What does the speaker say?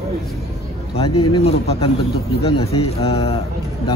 Pak Haji, ini merupakan bentuk juga nggak sih?